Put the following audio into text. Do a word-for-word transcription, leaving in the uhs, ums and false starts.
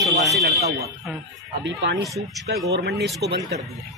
वहाँ से लड़का हुआ था। हाँ। अभी पानी सूख चुका है, गवर्नमेंट ने इसको बंद कर दिया।